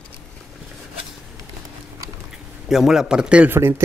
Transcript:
Digamos, la parte del frente.